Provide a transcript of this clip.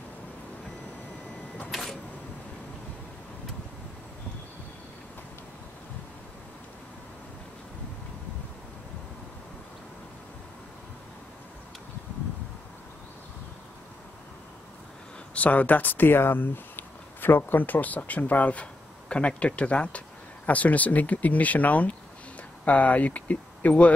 So that's the flow control suction valve connected to that. As soon as ignition on, it works.